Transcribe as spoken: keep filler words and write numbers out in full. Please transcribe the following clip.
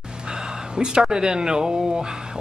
We started in oh,